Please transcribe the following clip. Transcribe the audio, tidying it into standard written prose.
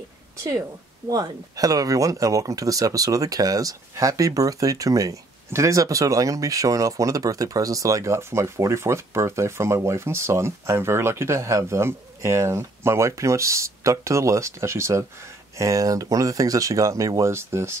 2, 1. Hello everyone, and welcome to this episode of The Kaz. Happy birthday to me. In today's episode, I'm going to be showing off one of the birthday presents that I got for my 44th birthday from my wife and son. I am very lucky to have them, and my wife pretty much stuck to the list, as she said, and one of the things that she got me was this.